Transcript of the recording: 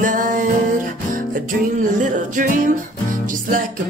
Night, I dreamed a little dream, just like a